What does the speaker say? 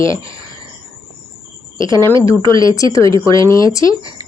এখানে আমি দুটো লেচি তৈরি করে নিয়েছি।